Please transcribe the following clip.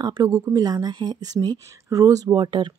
आप लोगों को मिलाना है इसमें रोज़ वाटर।